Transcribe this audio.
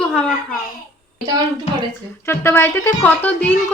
হাওয়া খাও। এটা আবার উঠে পড়েছে। ছোট্ট ভাই থেকে কতদিন।